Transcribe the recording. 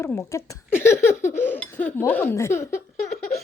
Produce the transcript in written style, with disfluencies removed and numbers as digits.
먹겠다. 먹었네.